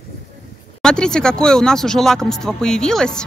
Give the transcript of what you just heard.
Смотрите, какое у нас уже лакомство появилось.